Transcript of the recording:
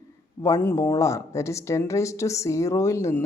1 molar, that is 10 raise to സീറോയിൽ നിന്ന്.